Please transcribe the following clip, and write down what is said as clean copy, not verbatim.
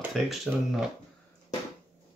Texture in that.